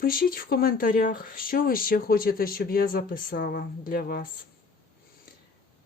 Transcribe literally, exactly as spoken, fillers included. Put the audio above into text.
Пишіть в коментарях, що ви ще хочете, щоб я записала для вас.